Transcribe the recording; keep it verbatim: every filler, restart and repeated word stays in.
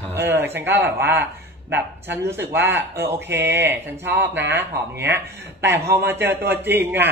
เออฉันก็แบบว่าแบบฉันรู้สึกว่าเออโอเคฉันชอบนะผอมเงี้ยแต่พอมาเจอตัวจริงอ่ะ